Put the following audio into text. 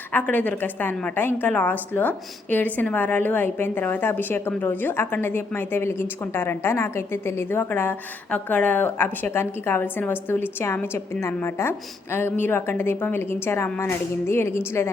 అక్కడే దొరికేస్తాయి అనమాట. ఇంకా లాస్ట్లో 7 శనివారాలు అయిపోయిన తర్వాత అభిషేకం రోజు అఖండ దీపం అయితే వెలిగించుకుంటారంట. నాకైతే తెలీదు, అక్కడ అభిషేకానికి కావాల్సిన వస్తువులు ఇచ్చి ఆమె చెప్పిందనమాట. మీరు అఖండ దీపం వెలిగించారా అమ్మ అని అడిగింది. వెలిగించలేదు.